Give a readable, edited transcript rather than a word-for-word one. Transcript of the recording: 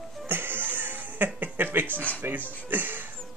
It makes his face.